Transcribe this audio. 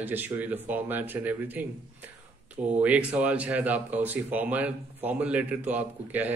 Just show you the formats and everything. तो एक सवाल शायद आपका उसी फॉर्मल लेटर तो आपको क्या है।